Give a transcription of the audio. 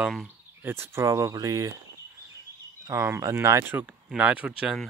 It's probably a nitrogen.